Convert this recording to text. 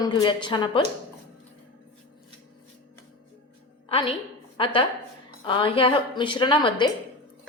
घेऊयात छान आपण. आणि आता ह्या मिश्रणामध्ये.